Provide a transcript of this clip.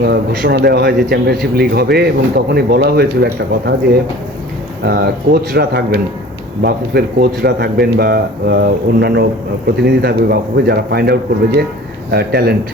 ঘোষণা দেওয়া হয় যে চ্যাম্পিয়নশিপ লিগ হবে, এবং তখনই বলা হয়েছিল একটা কথা যে কোচরা থাকবেন, বাফুফের কোচরা থাকবেন বা অন্যান্য প্রতিনিধি থাকবে বাফুফে, যারা ফাইন্ড আউট করবে যে ট্যালেন্ট।